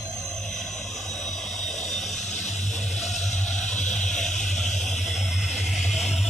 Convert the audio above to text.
(no speech)